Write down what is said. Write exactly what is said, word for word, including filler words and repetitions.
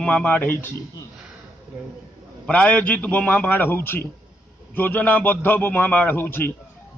ବୋମାମାଡ଼ ହେଇଛି, ପ୍ରାୟୋଜିତ ବୋମାମାଡ଼ ହେଉଛି, ଯୋଜନାବଦ୍ଧ ବୋମାମାଡ଼ ହେଉଛି।